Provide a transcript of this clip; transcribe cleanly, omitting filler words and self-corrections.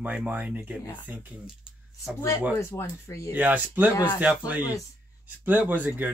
My mind and get me thinking. Split was one for you. Yeah, Split was definitely, Split was a good